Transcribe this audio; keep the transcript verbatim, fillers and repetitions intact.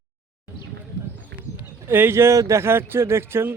এই যে দেখা যাচ্ছে, দেখছেন।